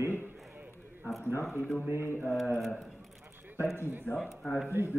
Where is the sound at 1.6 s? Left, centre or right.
Centre.